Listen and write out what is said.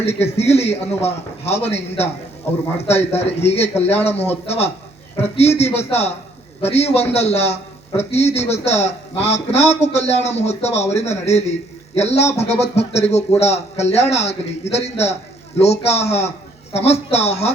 ಮಾಡಲಿಕ್ಕೆ ಸಿಗಲಿ ಅನ್ನುವ ಭಾವನೆಯಿಂದ ಅವರು ಮಾಡ್ತಾ ಇದ್ದಾರೆ. ಹೀಗೆ ಕಲ್ಯಾಣ ಮಹೋತ್ಸವ ಪ್ರತಿ ದಿವಸ ಬರೀ ಒಂದಲ್ಲ, ಪ್ರತಿ ದಿವಸ ನಾಲ್ಕು ನಾಲ್ಕು ಕಲ್ಯಾಣ ಮಹೋತ್ಸವ ಅವರಿಂದ ನಡೆಯಲಿ. ಎಲ್ಲ ಭಗವದ್ ಭಕ್ತರಿಗೂ ಕೂಡ ಕಲ್ಯಾಣ ಆಗಲಿ. ಇದರಿಂದ ಲೋಕಾಹ ಸಮಸ್ತಾಹ.